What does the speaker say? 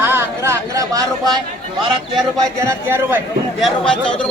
11, 11, 12 रुपये, 12, 13 रुपये, 13, 13 रुपये, 13 रुपये, 14.